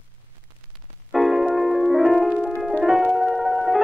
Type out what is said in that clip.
(no speech)